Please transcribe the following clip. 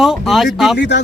आज आप।